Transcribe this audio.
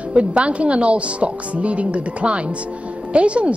With banking and oil stocks leading the declines. Asian